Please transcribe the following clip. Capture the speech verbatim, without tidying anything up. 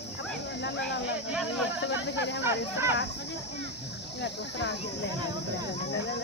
ल ल ल ल, यस्तो गर्दाखेरि यस्तो पास। यिनीहरूको कस्तो। ल ल ल।